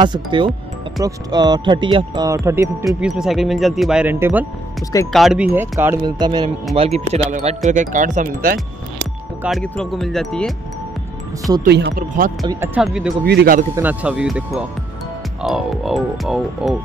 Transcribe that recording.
सकते हो। अप्रोक्स 30 या 50 रुपीज़ में साइकिल मिल जाती है बाय रेंटेबल। उसका एक कार्ड भी है, कार्ड मिलता है, मैंने मोबाइल के पीछे डाला, वाइट कलर का एक कार्ड सा मिलता है, वो कार्ड के थ्रू आपको मिल जाती है। सो तो यहाँ पर बहुत अभी अच्छा व्यू देखो, व्यू दिखा दो कितना अच्छा व्यू देखो आप। आओ आओ आओ आओ।